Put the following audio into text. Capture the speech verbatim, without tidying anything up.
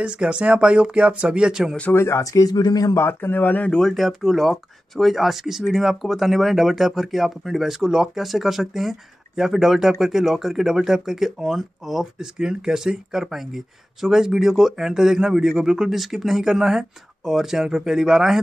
कैसे हैं आप? I hope कि आप सभी अच्छे होंगे। सो गाइस आज के इस वीडियो में हम बात करने वाले हैं dual tap to lock. So guys आज की इस वीडियो में आपको बताने वाले हैं डबल टैप करके आप अपने डिवाइस को लॉक कैसे कर सकते हैं या फिर डबल टैप करके लॉक करके डबल टैप करके on off screen कैसे कर पाएंगे। So guys video को एंड तक देखना, वीडियो को बिल्कुल भी स्किप नहीं करना है और चैनल पर पहली बार आए हैं।